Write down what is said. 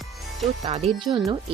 তো তাদের জন্য।